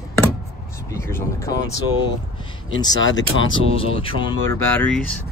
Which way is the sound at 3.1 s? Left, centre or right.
Left.